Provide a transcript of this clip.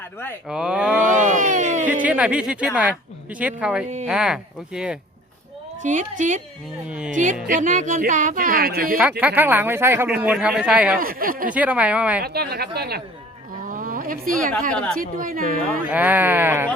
ด้วย โอ้ ชิดชิดหน่อยพี่ชิดชิดหน่อยพี่ชิดเข้าไปโอเค ชิดชิด นี่ ชิดเกินหน้าเกินตาเปล่าชิด ข้างหลังไม่ใช่ครับลุงมนครับไม่ใช่ครับพี่ชิดเอาใหม่มาใหม่ กล้องนะครับกล้องนะ อ๋อ FC อยากถ่ายกับชิดด้วยนะ อ่า